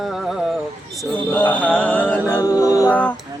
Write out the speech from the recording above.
সুবহানাল্লাহ।